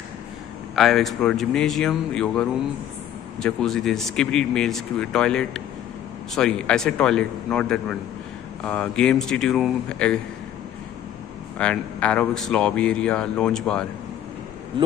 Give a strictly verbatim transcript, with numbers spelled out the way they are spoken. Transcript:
I have explored gymnasium, yoga room, jacuzzi, this skibidi male skibidi toilet. Sorry, I said toilet, not that one. Uh, games T T room, eh, and aerobics lobby area, lounge bar.